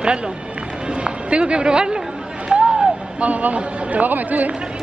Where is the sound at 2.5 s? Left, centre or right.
Right.